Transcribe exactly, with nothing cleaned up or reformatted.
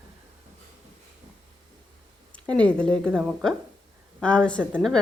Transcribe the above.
ഇനി ഇതിലേക്ക് നമുക്ക് ആവശ്യത്തിന്.